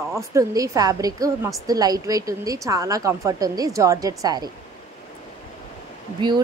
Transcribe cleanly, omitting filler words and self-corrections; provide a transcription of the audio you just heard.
Soft ఉంది fabric, మస్తు light weight ఉంది, చాలా కంఫర్ట్ ఉంది. జార్జెట్ శారీ.